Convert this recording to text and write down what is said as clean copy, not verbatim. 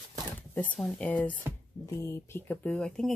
This one is the Peakaboo. I think